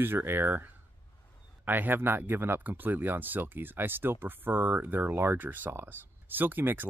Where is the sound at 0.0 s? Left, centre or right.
Right.